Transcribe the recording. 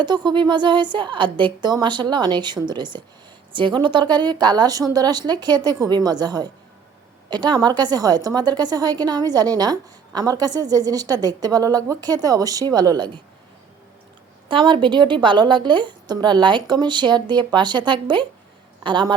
তো খুবই মজা হয়েছে আর দেখতেও মাশাআল্লাহ অনেক সুন্দর হয়েছে। যে কোনো তরকারির কালার সুন্দর আসলে খেতে খুবই মজা হয়। এটা আমার কাছে হয়, তোমাদের কাছে হয় কিনা আমি জানি না। আমার কাছে যে জিনিসটা দেখতে ভালো লাগবে খেতে অবশ্যই ভালো লাগে। তা আমার ভিডিওটি ভালো লাগলে তোমরা like, comment, share দিয়ে পাশে থাকবে। আর আমার